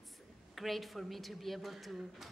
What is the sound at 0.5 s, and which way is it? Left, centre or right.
Speech, centre.